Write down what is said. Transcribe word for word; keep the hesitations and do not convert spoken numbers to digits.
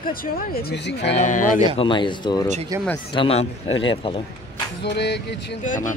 Açıyorlar ya. Müzik falan He, var ya. Yapamayız doğru. Çekemezsin. Tamam, öyle yapalım. Siz oraya geçin. Tamam.